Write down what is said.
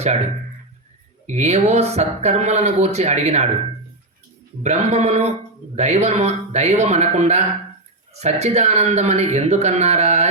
వచ్చాడు. ఏవో సత్కర్మలను గూర్చి అడిగినాడు. బ్రహ్మమును దైవమనకుండా సచ్చిదానందమని ఎందుకన్నారా?